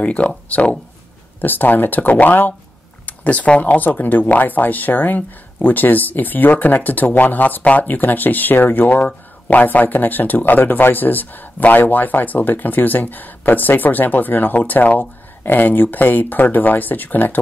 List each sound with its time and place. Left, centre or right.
0.0 s speech: left